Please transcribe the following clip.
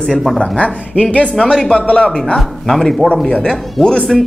Sale பண்றாங்க. In case memory பத்தல அப்படின்னா மெமரி போட முடியாது. ஒரு சிம்.